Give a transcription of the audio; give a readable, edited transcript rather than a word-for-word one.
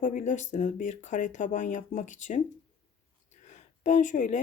Yapabilirsiniz bir kare taban yapmak için. Ben şöyle.